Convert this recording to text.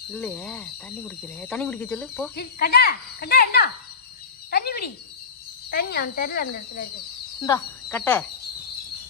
இல்லையே, தண்ணி குடிக்கிறேன். தண்ணி குடிக்க சொல்லு போ. கட்டா கட்டா, என்ன தண்ணி குடி. தண்ணி அவன் தெரியல, அந்த இடத்துல இருக்கு. இந்தா கட்டை.